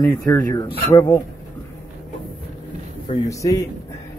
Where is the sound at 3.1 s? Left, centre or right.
Centre.